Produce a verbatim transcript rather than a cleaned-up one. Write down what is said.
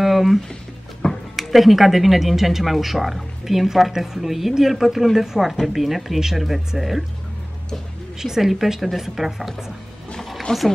Tehnica devine din ce în ce mai ușoară. Fiind foarte fluid, el pătrunde foarte bine prin șervețel și se lipește de suprafață. O să